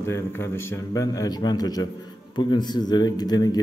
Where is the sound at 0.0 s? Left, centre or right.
Centre.